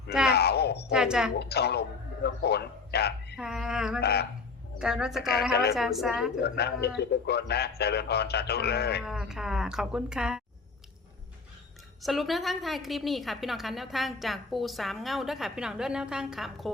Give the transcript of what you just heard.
จ้า หนาวโอ้โห จ้าจ้า ทั้งลมทั้งฝนจ้ะ ค่ะ อ่า กราบนมัสการนะคะอาจารย์สาธุ นะเดี๋ยวทุกคนนะเจริญพรสาธุเลย ค่ะ ขอบคุณค่ะ สรุปแนวทางท้ายคลิปนี้ค่ะ พี่น้องคะแนวทางจากปูสามเงาเด้อค่ะ พี่น้องเด้อแนวทางขามโค